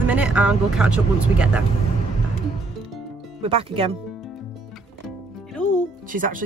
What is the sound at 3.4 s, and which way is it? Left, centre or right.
Speech, centre.